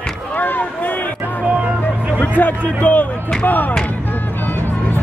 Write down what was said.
Protect your goalie, come on!